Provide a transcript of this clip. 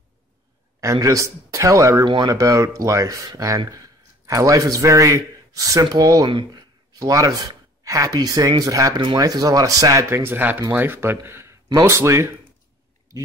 And just tell everyone about life and how life is very simple and there's a lot of happy things that happen in life. There's a lot of sad things that happen in life, but mostly you